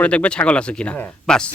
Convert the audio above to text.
দেখবে ছাগল আছে কিনা, হ্যাঁ। বাস।